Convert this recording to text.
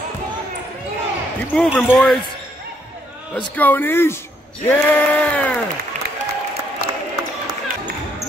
Keep moving, boys. Let's go, Anish. Yeah.